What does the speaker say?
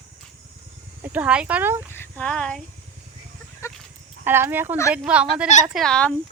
একটু হাই করো। হাই। আর আমি এখন দেখবো আমাদের গাছের আম।